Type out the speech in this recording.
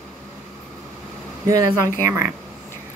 Doing this on camera.